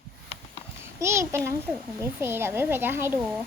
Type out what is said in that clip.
นี่เป็นหนังสือของพี่เฟย์เดี๋ยวพี่เฟย์จะให้ดู